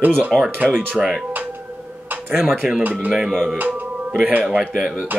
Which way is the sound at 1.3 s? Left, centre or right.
Right.